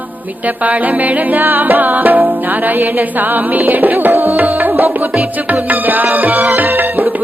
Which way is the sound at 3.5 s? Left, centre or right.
Right.